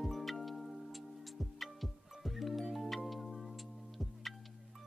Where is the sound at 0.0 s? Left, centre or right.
Centre.